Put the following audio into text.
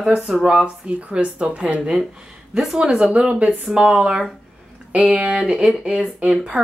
Another Swarovski crystal pendant. This one is a little bit smaller and it is in